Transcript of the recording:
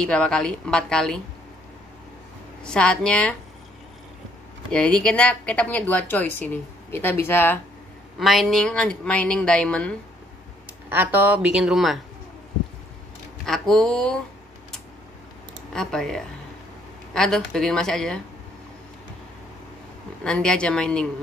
Berapa kali? 4 kali. Saatnya. Ya, jadi kita punya dua choice ini. Kita bisa mining, lanjut mining diamond atau bikin rumah. Aku apa ya? Aduh, bikin masih aja. Nanti aja mining.